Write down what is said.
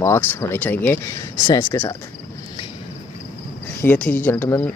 Marks होने चाहिए science के साथ। ये थी जी जेंटलमैन।